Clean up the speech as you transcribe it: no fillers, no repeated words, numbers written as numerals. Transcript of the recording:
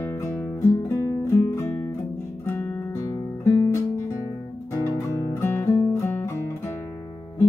(no speech)